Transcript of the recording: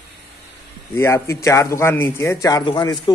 ये आपकी 4 दुकान नीचे है, 4 दुकान इसके।